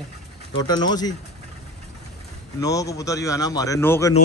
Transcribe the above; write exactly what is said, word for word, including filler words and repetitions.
Total नौ सी, नौ कबूतर जो है ना हमारे, नौ के नौ।